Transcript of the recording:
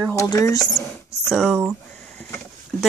Holders. So.